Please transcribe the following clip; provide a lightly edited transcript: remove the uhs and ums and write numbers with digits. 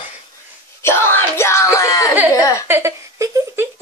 Jongen, jongen!